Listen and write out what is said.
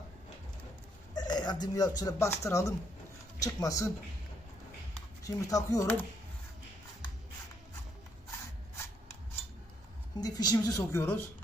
Hadi biraz şöyle bastıralım. Çıkmasın. Şimdi takıyorum. Şimdi fişimizi sokuyoruz.